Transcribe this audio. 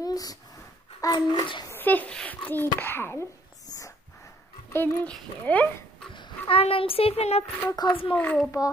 And 50 pence in here. And I'm saving up for Cozmo Robot.